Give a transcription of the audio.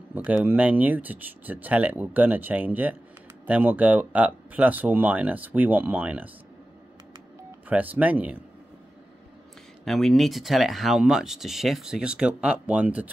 We'll go menu to tell it we're going to change it. Then we'll go up plus or minus. We want minus. Press menu. Now we need to tell it how much to shift, so just go up 1 to